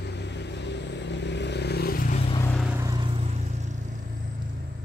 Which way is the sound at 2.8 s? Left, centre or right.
Centre.